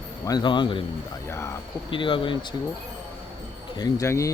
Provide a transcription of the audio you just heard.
완성한 그림입니다. 야, 코끼리가 그림치고 굉장히.